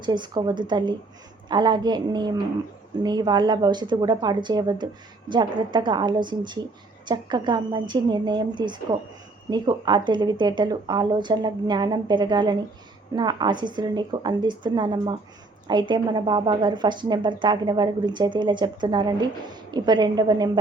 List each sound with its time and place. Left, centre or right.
0.0 s a woman's voice: centre